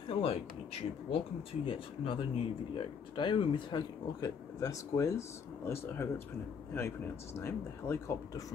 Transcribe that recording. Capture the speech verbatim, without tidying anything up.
Hello YouTube, welcome to yet another new video. Today we're going to be taking a look at Vasquez, at least I hope that's how you pronounce his name, the helicopter from